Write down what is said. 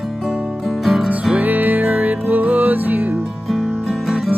Swear it was you.